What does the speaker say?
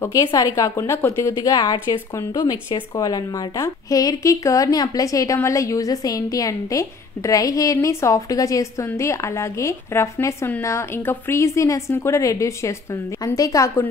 ఒకేసారి కాకుండా కొద్ది కొద్దిగా యాడ్ చేసుకుంటూ మిక్స్ చేసుకోవాలన్నమాట. హెయిర్కి కర్డ్ని అప్లై చేయడం వల్ల యూజెస్ ఏంటి అంటే డ్రై హెయిర్ని సాఫ్ట్గా చేస్తుంది, అలాగే రఫ్నెస్ ఉన్న ఇంకా ఫ్రీజీనెస్ని కూడా రెడ్యూస్ చేస్తుంది. అంతేకాకుండా